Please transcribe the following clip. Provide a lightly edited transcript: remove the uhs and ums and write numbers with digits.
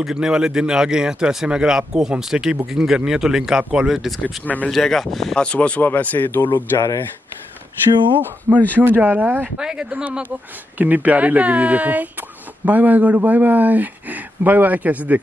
गिरने वाले दिन आ गए हैं, तो ऐसे में अगर आपको होम स्टे की बुकिंग करनी है तो लिंक आपको ऑलवेज डिस्क्रिप्शन में मिल जाएगा। आज सुबह सुबह वैसे ये दो लोग जा रहे हैं। क्यों मरशियों जा रहा है? बाय कर दो मामा को। कितनी प्यारी लग रही है देखो। बाय बाय करो, bye bye bye bye. कैसे देख।